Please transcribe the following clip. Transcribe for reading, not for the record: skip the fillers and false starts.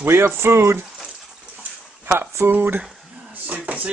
We have food. Hot food.